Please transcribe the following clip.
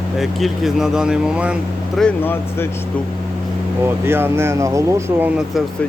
Кількість на даний момент 13 штук. От, я не наголошував на це все.